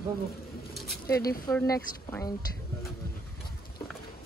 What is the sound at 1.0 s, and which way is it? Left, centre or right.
Speech, left.